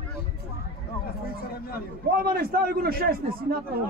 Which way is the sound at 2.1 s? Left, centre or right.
Right.